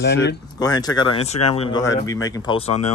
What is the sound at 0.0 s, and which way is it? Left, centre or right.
Speech, left.